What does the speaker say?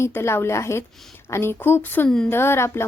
इथं लावल्या आहेत आणि खूप सुंदर आपला.